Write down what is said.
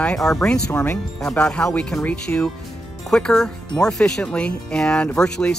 I are brainstorming about how we can reach you quicker, more efficiently, and virtually.